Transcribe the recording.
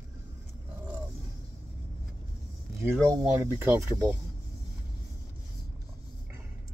You don't want to be comfortable.